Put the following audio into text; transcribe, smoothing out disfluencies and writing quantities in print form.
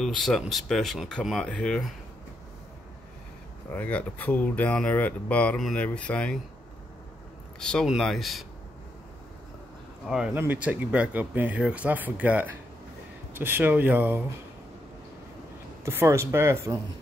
Do something special and come out here. I got the pool down there at the bottom and everything. So nice. All right, let me take you back up in here because I forgot to show y'all the first bathroom.